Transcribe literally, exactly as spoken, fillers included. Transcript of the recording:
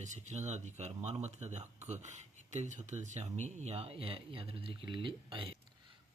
शिक्षणाचा अधिकार, मालमत्तेचा हक्क इत्यादी स्वातंत्र्याची हमी या या याद्वारे केलेली आहे.